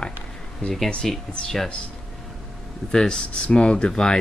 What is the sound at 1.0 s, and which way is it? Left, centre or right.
Speech, centre.